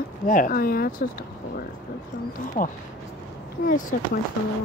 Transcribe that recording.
Yeah. Oh yeah, it's just a horse or something. Huh. I stuck my phone.